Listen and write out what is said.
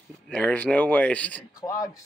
There's no waste. You can clog.